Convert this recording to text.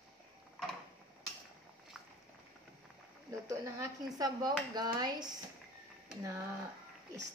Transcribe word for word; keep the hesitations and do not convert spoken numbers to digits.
Luto ng aking sabaw, guys, na.